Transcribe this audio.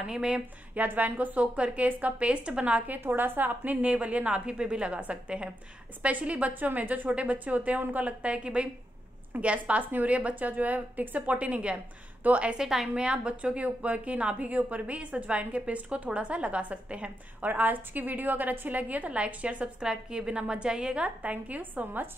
में या अजवाइन को सोक करके इसका पेस्ट बना के थोड़ा सा अपने नेवल या नाभि पे भी लगा सकते हैं। स्पेशली बच्चों में, जो छोटे बच्चे होते हैं उनका लगता है कि भाई गैस पास नहीं हो रही है, बच्चा जो है ठीक से पोटी नहीं गया है, तो ऐसे टाइम में आप बच्चों के ऊपर की नाभि के ऊपर भी इस अजवाइन के पेस्ट को थोड़ा सा लगा सकते हैं। और आज की वीडियो अगर अच्छी लगी है तो like share subscribe किए बिना मत जाइएगा। Thank you so much.